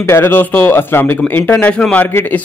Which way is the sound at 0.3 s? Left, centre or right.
Left.